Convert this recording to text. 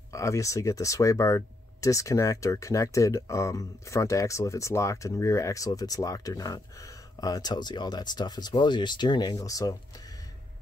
Obviously get the sway bar disconnect or connected, front axle if it's locked and rear axle if it's locked or not. It tells you all that stuff, as well as your steering angle. So